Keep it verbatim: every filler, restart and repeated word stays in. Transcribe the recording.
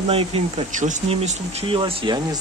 Одна икринка. Что с ними случилось, я не знаю.